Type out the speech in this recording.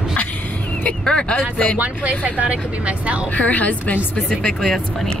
Her husband. That's the one place I thought I could be myself. Her husband specifically, that's funny.